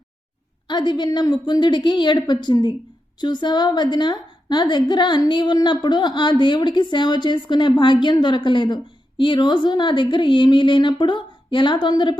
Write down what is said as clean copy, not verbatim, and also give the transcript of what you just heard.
అది విన్న ముకుందుడికి ఏడుపొచ్చింది. చూసావా వదిన, నా దగ్గర అన్నీ ఉన్నప్పుడు ఆ దేవుడికి సేవ చేసుకునే భాగ్యం దొరకలేదు. ఈరోజు నా దగ్గర ఏమీ లేనప్పుడు ఎలా తొందర